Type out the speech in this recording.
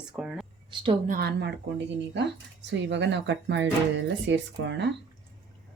ಸ್ಟವ್ನ on ಮಾಡ್ಕೊಂಡಿದ್ದೀನಿ ಈಗ. So ಇವಾಗ ನಾವು ಕಟ್ ಮಾಡಿರೋದೆಲ್ಲ ಸೇರಿಸ್ಕೊಳ್ಳೋಣ.